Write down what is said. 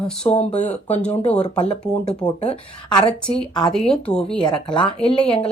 சோம்பு கொஞ்சோண்டு ஒரு பல்லு பூண்டு போட்டு அரைச்சி அதையும் தூவி இறக்கலாம். இல்லை.